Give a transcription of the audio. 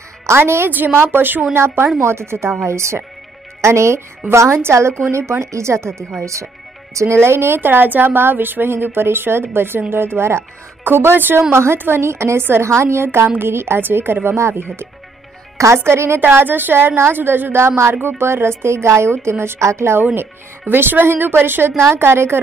અને જેમાં પશુઓના પણ મોત થતા હોય છે અને વાહન ચાલકોને પણ ઈજા થતી હોય છે, જેને લઈને તળાજામાં વિશ્વ હિન્દુ પરિષદ બજરંગ દળ દ્વારા ખૂબ જ મહત્વની અને સરાહનીય કામગીરી આજે કરવામાં આવી હતી. ખાસ કરીને તળાજા શહેરના જુદા જુદા માર્ગો પર રસ્તે ગાયો તેમજ આખલાઓને વિશ્વ હિન્દુ પરિષદના કાર્યકરો.